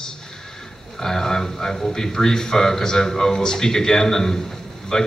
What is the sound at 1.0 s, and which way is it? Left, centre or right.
A man's voice, centre.